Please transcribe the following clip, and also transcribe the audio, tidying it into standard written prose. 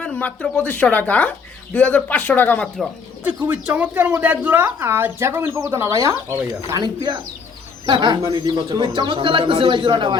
মাত্র 2500 টাকা, 2500 টাকা মাত্র। খুবই চমৎকার মধ্যে এক জোড়া জ্যাকোবিন কবুতর না ভাইয়া? হ্যাঁ ভাইয়া। রানিং পিয়া। মানে ডিম বাচ্চা খুবই চমৎকার লাগতেছে ভাই জোড়াটা ভাই।